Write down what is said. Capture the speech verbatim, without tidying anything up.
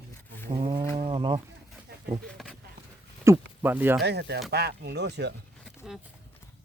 อ๋อเนาะ โอ้ จุบบาดเดียว เฮ้ยแต่ป้ามึงดูเสือ